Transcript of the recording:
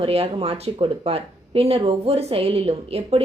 முறையாக மாற்றிக் கொடுப்பார். பின்னர் ஒவ்வொரு செயலிலும் எப்படி